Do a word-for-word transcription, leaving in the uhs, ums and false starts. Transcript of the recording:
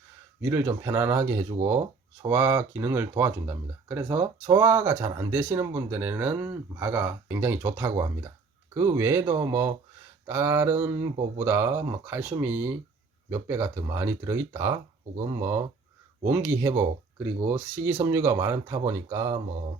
위를 좀 편안하게 해주고 소화 기능을 도와준답니다. 그래서 소화가 잘 안 되시는 분들에는 마가 굉장히 좋다고 합니다. 그 외에도 뭐 다른 것보다 뭐 칼슘이 몇 배가 더 많이 들어있다, 혹은 뭐 원기 회복, 그리고 식이섬유가 많다 보니까 뭐.